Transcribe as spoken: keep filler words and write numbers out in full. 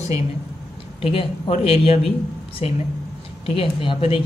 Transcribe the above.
Same है, ठीक है, और एरिया भी सेम है, ठीक है। तो यहाँ पे देखिए।